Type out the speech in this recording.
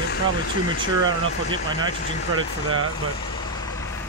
They're probably too mature. I don't know if I'll get my nitrogen credit for that, but.